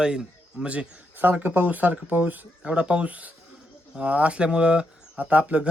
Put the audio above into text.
जाईन. म्हणजे सारखं पाऊस, सारखं पाऊस, एवढा पाऊस असल्यामुळं आता आपलं.